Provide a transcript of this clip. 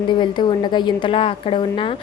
వెళ్తూ ఉండగా ఇంతలో అక్కడ ఉన్న.